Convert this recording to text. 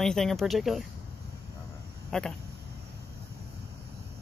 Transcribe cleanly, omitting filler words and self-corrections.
Anything in particular? Okay.